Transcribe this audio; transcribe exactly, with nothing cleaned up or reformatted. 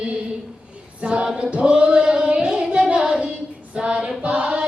San थोर भेद नाही सार.